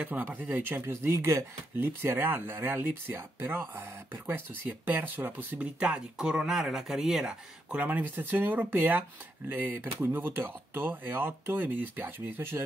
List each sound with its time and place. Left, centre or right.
0.0 s speech: right
1.1 s speech: right
1.8 s speech: right
4.8 s speech: right
5.8 s speech: centre
7.7 s speech: right
10.0 s speech: right